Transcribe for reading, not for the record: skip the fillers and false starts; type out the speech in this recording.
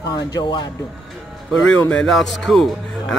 Joe I do. For real, man, that's cool. And